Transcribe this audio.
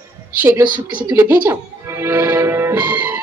সেগুলো সুটকেসে তুলে দিয়ে যাও।